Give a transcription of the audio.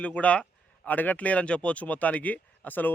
కూడా అడగట్లేరని చెప్పవచ్చు మొత్తానికి. అసలు.